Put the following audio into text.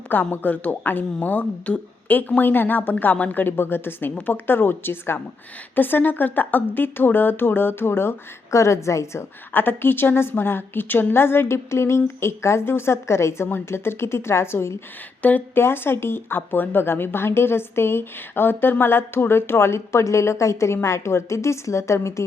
कामं करतो आणि मग एक महिना ना आपण कामांकडे बघतच नाही, मग फक्त रोजचीच कामं. तसं न करता अगदी थोडं थोडं थोडं करत जायचं. आता किचनच म्हणा, किचनला जर डीप क्लिनिंग एकाच दिवसात करायचं म्हटलं तर किती त्रास होईल. तर त्यासाठी आपण बघा, मी भांडे रचते तर मला थोडं ट्रॉलीत पडलेलं काहीतरी मॅटवरती दिसलं तर मी ती